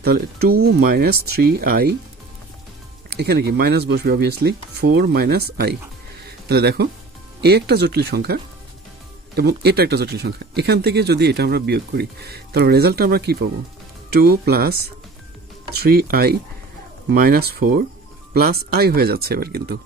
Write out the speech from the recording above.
তাহলে 2 minus 3i, এখানে কি মাইনাস বসবে obviously, 4 minus I. তাহলে দেখো এ একটা জটিল সংখ্যা এবং এটা একটা জটিল সংখ্যা, এখান থেকে যদি এটা আমরা বিয়োগ করি তাহলে রেজাল্ট আমরা কি পাবো? 2 plus 3i minus 4 plus I হয়ে যাচ্ছে এবার কিন্তু।